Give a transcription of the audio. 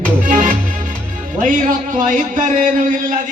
ವೈರತ್ವ ಇದ್ದರೇನು ಇಲ್ಲದೆ.